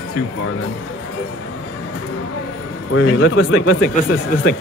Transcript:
Too far then. Wait, wait, let's think, let's think, let's think.